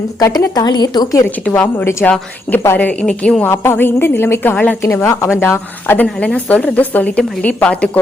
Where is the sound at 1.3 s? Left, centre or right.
Left.